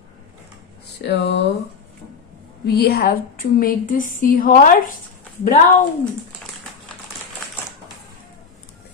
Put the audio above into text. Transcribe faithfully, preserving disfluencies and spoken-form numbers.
So we have to make this seahorse brown.